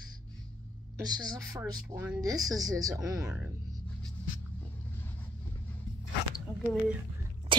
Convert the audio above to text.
This is the first one. This is his arm. I'm gonna